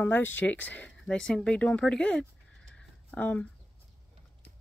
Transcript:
On those chicks, they seem to be doing pretty good.